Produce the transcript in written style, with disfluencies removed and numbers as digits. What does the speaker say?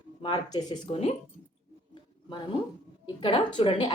Mark చేసేసుకొని మనము ఇక్కడ చూడండి.